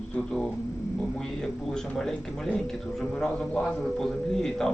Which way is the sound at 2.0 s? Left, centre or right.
Centre.